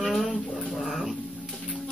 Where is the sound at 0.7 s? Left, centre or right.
Centre.